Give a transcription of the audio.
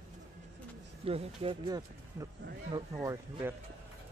Yes. No, no worries. Wait.